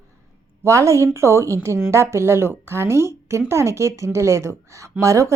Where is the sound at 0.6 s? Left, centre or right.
Right.